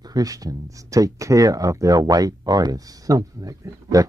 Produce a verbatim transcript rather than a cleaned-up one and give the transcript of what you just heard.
Christians take care of their white artists. Something like that. Their